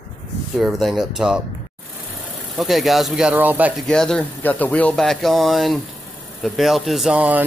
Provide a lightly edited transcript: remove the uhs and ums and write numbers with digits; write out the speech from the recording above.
Do everything up top. Okay guys, we got her all back together. Got the wheel back on, the belt is on.